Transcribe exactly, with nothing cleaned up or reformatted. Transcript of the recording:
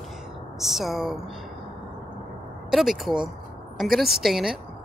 So it'll be cool. I'm gonna stain it.